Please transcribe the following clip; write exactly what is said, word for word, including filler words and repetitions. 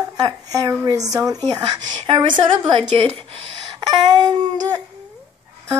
Uh, Arizona, yeah, Arizona Bloodgood, and.